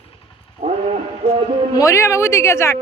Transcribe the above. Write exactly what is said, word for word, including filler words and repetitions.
মরিয়ম ওইদিকে যাক।